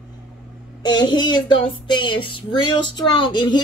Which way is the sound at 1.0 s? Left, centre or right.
Centre.